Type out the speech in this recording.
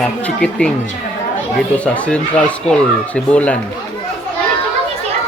Chikiting dito sa Central School, Sibulan.